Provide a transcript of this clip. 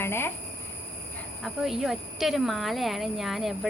അപ്പോൾ ഈ ഒറ്റൊരു മാലയാണ് ഞാൻ എവിടെ.